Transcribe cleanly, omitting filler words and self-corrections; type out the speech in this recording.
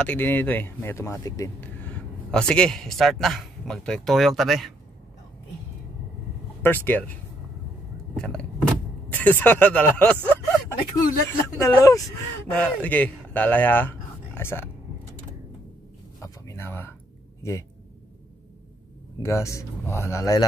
Automatic din ito eh. May automatic din. O sige, start na. Magtuyok-tuyok ta. Okay. First gear. Kanang. Sa nalaos. Nagulat lang. Nalaos. Na, sige, lalay ha. Asa. Apa minawa. Sige. Gas. O, lalay lang.